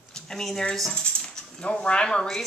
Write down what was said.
I mean, there's no rhyme or reason.